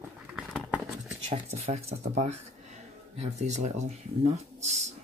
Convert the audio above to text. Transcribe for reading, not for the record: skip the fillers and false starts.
Let's check the effect at the back. We have these little knots.